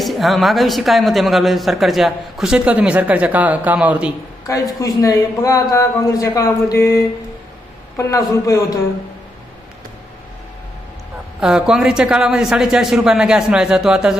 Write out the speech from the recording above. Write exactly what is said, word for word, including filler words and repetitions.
हां, महागाईविषयी काय मत आहे मग आपल्या सरकारच्या? खुश आहेत का तुम्ही सरकारच्या का कामावरती? काहीच खुश नाही. बघा, आता काँग्रेसच्या काळामध्ये पन्नास रुपये होतं. अ, काँग्रेसच्या काळामध्ये साडेचारशे रुपयांना गॅस मिळायचा, तो आता.